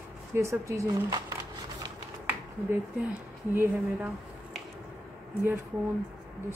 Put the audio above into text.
ये सब चीज़ें हैं। तो देखते हैं। ये है मेरा ईयरफोन।